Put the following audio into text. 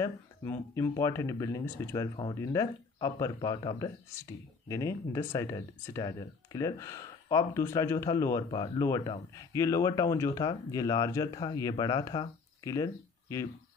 Important buildings which were found in the upper part of the city, यानी in the citadel. Clear. अब दूसरा जो था lower part, lower town, ये lower town जो था ये लार्जर था, ये बड़ा था। क्लियर। ये।